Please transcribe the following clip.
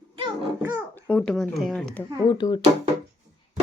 उठ म्हणते वाटतं. उठ उठ.